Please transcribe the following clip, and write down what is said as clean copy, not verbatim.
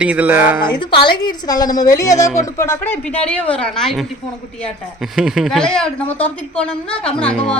இதுல இது பழகிடுச்சு நல்லா. நம்ம வெளியே ஏதாவது கொண்டு போனா கூட என் பின்னாடியே வரான். நாய்க்குட்டி பூனை குட்டியாட்ட விளையாடு. நம்ம துரத்திட்டு போனோம்னா கம்முனு அங்க.